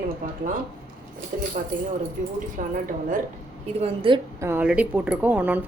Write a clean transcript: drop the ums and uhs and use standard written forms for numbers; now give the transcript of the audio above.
நம்ம பார்க்கலாம். அடுத்துமே பார்த்தீங்கன்னா ஒரு பியூட்டிஃபுல்லான டாலர். இது வந்து ஆல்ரெடி போட்டிருக்கோம். 1 1.